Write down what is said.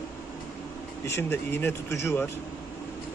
İçinde iğne tutucu var.